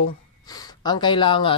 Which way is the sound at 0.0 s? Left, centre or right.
Centre.